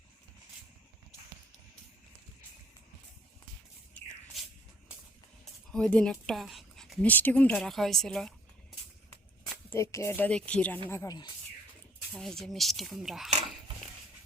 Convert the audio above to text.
ওই দিন একটা মিষ্টি কুমড়া রাখা হয়েছিল, দেখে এটা দেখি রান্না করে। এই যে মিষ্টি কুমড়া।